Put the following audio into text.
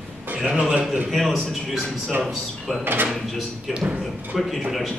And I'm going to let the panelists introduce themselves, but I'm going to just give a quick introduction.